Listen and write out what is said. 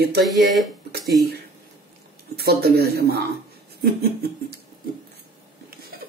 طيب كتير. تفضلوا يا جماعة.